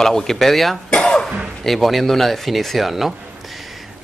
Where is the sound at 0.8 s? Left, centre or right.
Centre.